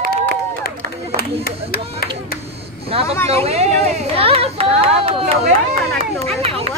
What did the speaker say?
برافو كلوي، برافو كلوي.